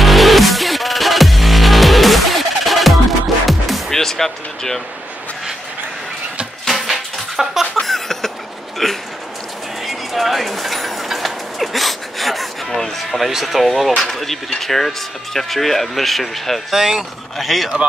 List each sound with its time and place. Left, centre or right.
0.0 s music: centre
3.9 s basketball bounce: centre
6.7 s a sound: centre
7.8 s a sound: centre
8.8 s speech: centre
9.8 s bird: centre
13.3 s speech: centre
16.7 s speech: centre
17.4 s speech: centre